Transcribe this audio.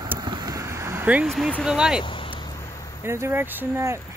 Brings me to the light in a direction that